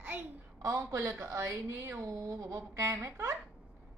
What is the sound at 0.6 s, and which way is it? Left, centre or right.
Speech, right.